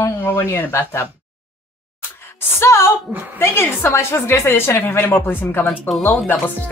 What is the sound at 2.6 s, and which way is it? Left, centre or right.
A woman's voice, left.